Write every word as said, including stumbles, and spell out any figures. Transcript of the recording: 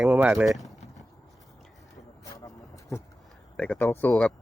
งมากๆเลย แต่ก็ต้องสู้ครับ